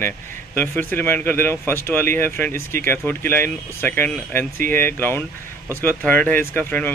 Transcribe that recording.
है। तो मैं फिर से रिमाइंड कर दे रहा हूँ, फर्स्ट वाली है फ्रेंड इसकी कैथोड की line, second NC है ग्राउंड, उसके बाद थर्ड है इसका फ्रेंड मैं।